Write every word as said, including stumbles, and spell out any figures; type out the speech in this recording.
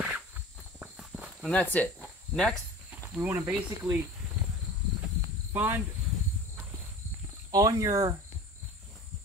And that's it. Next, we wanna basically find on your